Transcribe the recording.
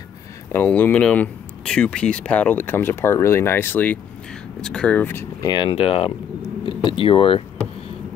An aluminum two-piece paddle that comes apart really nicely. It's curved, and your